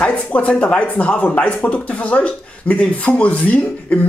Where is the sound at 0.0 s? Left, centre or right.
Left.